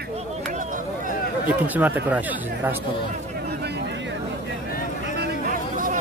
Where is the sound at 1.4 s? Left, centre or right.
Centre.